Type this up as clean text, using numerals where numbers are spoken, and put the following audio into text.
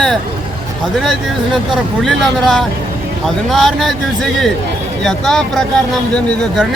15 ದಿವಸ ನಂತರ ಕೊಡಲಿಲ್ಲ ಅಂದ್ರೆ 16ನೇ ದಿವಸಿಗೆ ಯಥಾ ಪ್ರಕಾರ ನಮ್ದೇನು ಇದು ಧರಣಿ.